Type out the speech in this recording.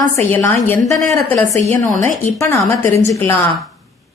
செய்யலாம், எந்த நேரத்துல செய்யணும்னு இப்ப நாம தெரிஞ்சுக்கலாம்.